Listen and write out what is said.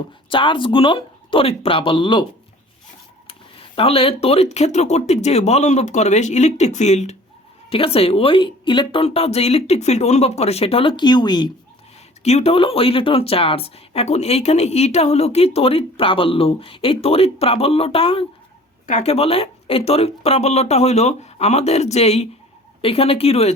Charge গুণন তড়িৎ প্রাবল্য। তাহলে তড়িৎ ক্ষেত্র কর্তৃক যে বল অনুভব করবে, ইলেকট্রিক ফিল্ড, ঠিক আছে, ওই ইলেকট্রনটা যে ইলেকট্রিক ফিল্ড অনুভব করে সেটা হলো কিউই। কিউটা হলো ওই ইলেকট্রন চার্জ। এখন এইখানে ইটা হলো কি? তড়িৎ প্রাবল্য। এই তড়িৎ প্রাবল্যটা কাকে বলে? এই তড়িৎ প্রাবল্যটা হইলো আমাদের যেই এখানে কি রয়েছে।